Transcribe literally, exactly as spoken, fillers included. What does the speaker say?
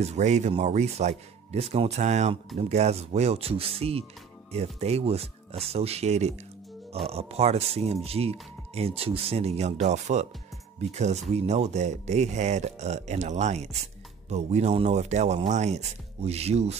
Raven, Maurice, like this gonna time them guys as well to see if they was associated, uh, a part of C M G into sending Young Dolph up, because we know that they had uh, an alliance, but we don't know if that alliance was used.